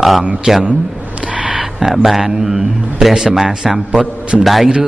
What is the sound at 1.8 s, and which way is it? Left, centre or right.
A man's voice, centre.